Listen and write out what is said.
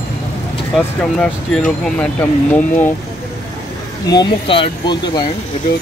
আজকে আমরা আসছি এরকম একটা মোমো কার্ট বলতে পারেন। এটা।